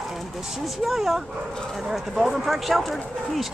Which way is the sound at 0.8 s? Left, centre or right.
Centre.